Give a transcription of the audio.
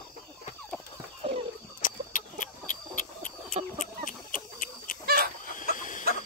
(no speech)